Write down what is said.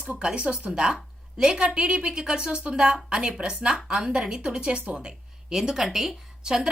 కు కలిసొస్తుందా లేక టీడీపీకి కలిసొస్తుందా అనే ప్రశ్న అందరినీ తొలిచేస్తోంది. ఎందుకంటే